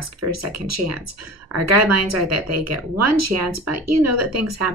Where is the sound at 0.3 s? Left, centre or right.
Right.